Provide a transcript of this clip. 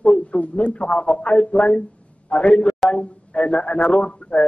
It was meant to have a pipeline, a railway line, and a road.